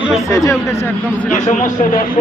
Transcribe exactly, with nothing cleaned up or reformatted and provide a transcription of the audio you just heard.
সেজে উঠেছে একদম। যে সমস্ত দর্শক।